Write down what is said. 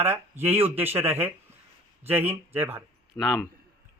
यही उद्देश्य रहे। जय हिंद, जय भारत। नाम?